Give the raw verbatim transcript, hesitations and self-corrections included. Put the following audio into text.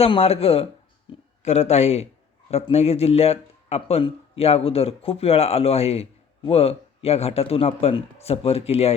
मार्ग करत आहे. रत्नागिरी जिल्ह्यात आपण या अगोदर खूप वेळा आलो आहे व या घाटातून आपण सफर केली आहे.